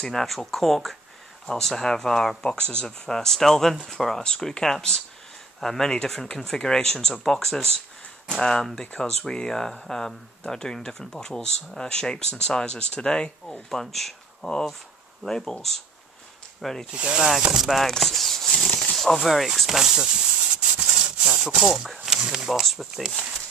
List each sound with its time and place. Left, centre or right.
0.0 s speech: centre
2.5 s speech: left
3.1 s speech: centre
13.7 s speech: centre
16.9 s speech: right
17.6 s a sound: centre
18.7 s a sound: centre
18.9 s speech: centre
20.3 s rub: right
22.0 s speech: centre